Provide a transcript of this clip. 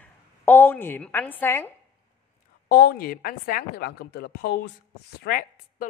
Ô nhiễm ánh sáng. Ô nhiễm ánh sáng thì bạn cụm từ là pose threat, tức.